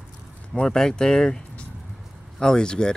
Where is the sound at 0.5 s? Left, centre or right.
Centre.